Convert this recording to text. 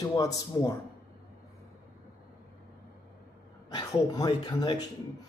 Watts more. I hope my connection.